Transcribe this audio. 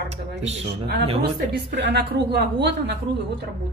Видишь? Ты шо, да? Не, Она просто она круглый год работает.